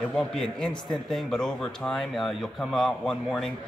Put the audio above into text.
It won't be an instant thing, but over time, you'll come out one morning.